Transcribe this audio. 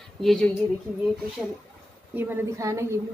ये जो ये देखिए ये कुशन ये मैंने दिखाया ना, ये भी।